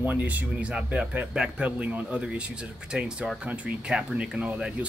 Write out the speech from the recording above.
One issue, and he's not backpedaling on other issues as it pertains to our country, Kaepernick and all that. He'll